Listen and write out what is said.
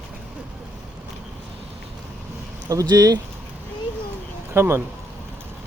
Bujji, come on.